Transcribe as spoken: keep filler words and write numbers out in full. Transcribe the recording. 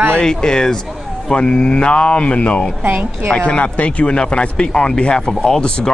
Display is phenomenal. Thank you. I cannot thank you enough, and I speak on behalf of all the cigar.